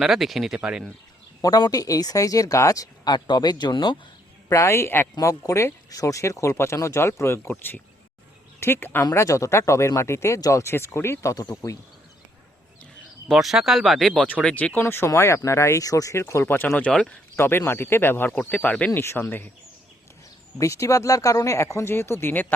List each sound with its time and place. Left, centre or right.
0.0 s speech: centre
1.4 s speech: left
4.4 s speech: left
7.5 s speech: left
9.1 s speech: left
13.3 s speech: centre
14.3 s speech: centre
14.8 s speech: left
16.2 s speech: left
16.9 s speech: centre
17.3 s speech: left
18.9 s speech: left
20.6 s speech: left